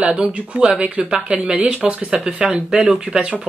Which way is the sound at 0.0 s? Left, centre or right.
Right.